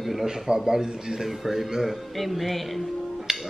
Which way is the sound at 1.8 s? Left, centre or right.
Centre.